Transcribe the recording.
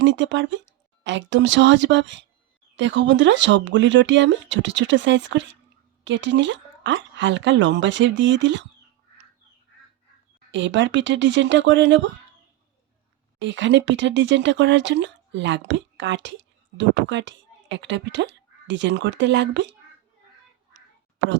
নিতে পারবে একদম সহজভাবে। দেখো বন্ধুরা, সবগুলি রুটি আমি ছোট ছোট সাইজ করে কেটে নিলাম আর হালকা লম্বা শেপ দিয়ে দিলাম। এবার পিঠের ডিজাইনটা করে নেব। এখানে পিঠার ডিজাইনটা করার জন্য লাগবে কাঠি, দুটো কাঠি একটা পিঠার ডিজাইন করতে লাগবে।